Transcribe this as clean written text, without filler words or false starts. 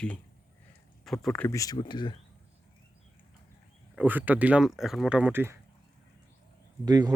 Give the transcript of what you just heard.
ফটফট করে বৃষ্টি পড়তেছে। ওষুধটা দিলাম, এখন মোটামুটি 2 ঘন্টা।